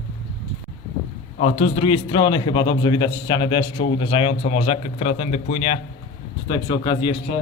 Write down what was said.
O, tu z drugiej strony chyba dobrze widać ścianę deszczu uderzającą o rzekę, która tędy płynie. Tutaj przy okazji jeszcze.